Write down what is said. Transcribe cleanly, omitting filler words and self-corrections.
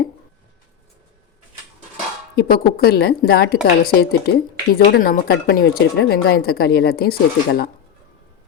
இப்போ குக்கரில் இந்த ஆட்டுக்காலை சேர்த்துட்டு இதோடு நம்ம கட் பண்ணி வச்சுருக்கிற வெங்காயம் தக்காளி எல்லாத்தையும் சேர்த்துக்கலாம்.